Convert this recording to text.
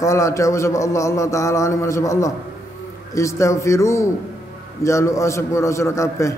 Qala dawuh sapa Allah, Allah Ta'ala alim sapa Allah. Istaghfiru njaluk sepuro sira kabeh.